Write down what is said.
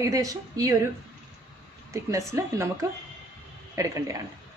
ഏകദേശം ഈ ഒരു തിക്നെസ്സിൽ നമുക്ക് എടുക്കേണ്ടതാണ്.